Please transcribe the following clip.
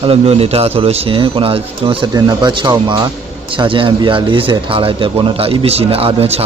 အဲ့လိုမျိုးနေထားဆိုလို့ရှိရင်ခုနကျွန်တော် setting နံပါတ်6မှာ charging ampere 40ထားလိုက်တယ်ပေါ့နော်။ဒါ EPC နဲ့အားသွင်းချ။